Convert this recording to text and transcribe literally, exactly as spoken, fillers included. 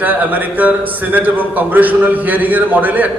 আমেরিকার সিনেট এবং Congressional hearing এর মডেলে।